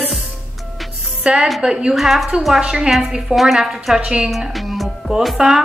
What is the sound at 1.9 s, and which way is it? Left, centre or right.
A woman's voice, centre.